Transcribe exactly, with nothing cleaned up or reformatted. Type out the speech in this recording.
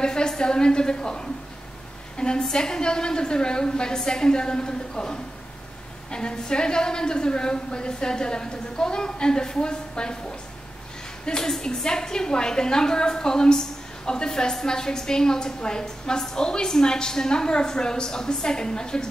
The first element of the column, and then second element of the row by the second element of the column, and then third element of the row by the third element of the column, and the fourth by fourth. This is exactly why the number of columns of the first matrix being multiplied must always match the number of rows of the second matrix.